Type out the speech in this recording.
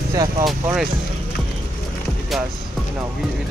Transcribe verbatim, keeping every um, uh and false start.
Save our forest because you know we, we.